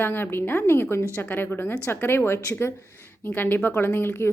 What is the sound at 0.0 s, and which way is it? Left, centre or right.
Speech, left.